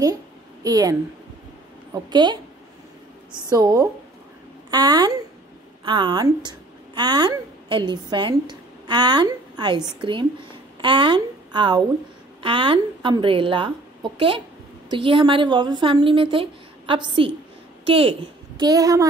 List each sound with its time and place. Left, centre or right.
0.7 s a woman's voice: centre
2.0 s a woman's voice: centre
14.9 s a woman's voice: right